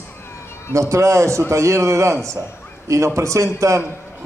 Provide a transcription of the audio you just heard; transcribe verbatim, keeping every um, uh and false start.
Nos trae su taller de danza y nos presentan.